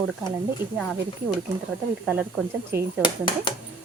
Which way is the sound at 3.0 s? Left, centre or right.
Centre.